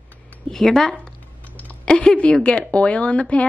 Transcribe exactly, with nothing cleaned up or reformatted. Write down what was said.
You hear that? If you get oil in the pan,